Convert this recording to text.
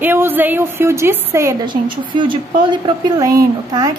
Eu usei o fio de seda, gente, o fio de polipropileno, tá?